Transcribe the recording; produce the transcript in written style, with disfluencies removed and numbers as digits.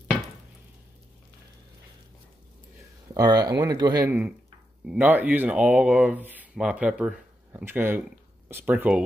All right, I'm going to go ahead and not using all of my pepper. I'm just going to sprinkle a